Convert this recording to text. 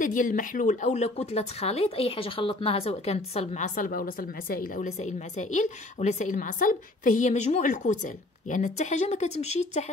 ديال المحلول أو لا كتلة خليط، اي حاجة خلطناها سواء كانت صلب مع صلب أو صلب مع سائل أو سائل مع سائل أو سائل مع صلب، فهي مجموع الكتل، لأن حتى حاجة ما كتمشي. حتى.